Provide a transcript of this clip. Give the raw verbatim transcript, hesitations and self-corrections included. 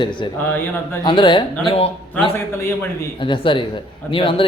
ಸರಿ ಸರಿ. ಆ, ಏನಂತ ಅಂದ್ರೆ ನೀವು ತ್ರಾಸಾಗತ್ತಲ್ಲ, ಏನ್ ಮಾಡಿದಿ? ಅದೇ, ಸರಿ ಸರಿ. ನೀವು ಅಂದರೆ.